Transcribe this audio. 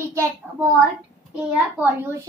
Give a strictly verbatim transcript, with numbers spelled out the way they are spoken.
We can avoid air pollution.